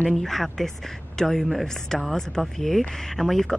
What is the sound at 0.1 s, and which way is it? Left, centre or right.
Speech, centre.